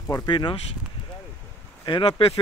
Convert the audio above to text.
Por pinos. En una especie.